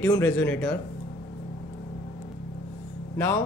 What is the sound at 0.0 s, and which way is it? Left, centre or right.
Speech, centre.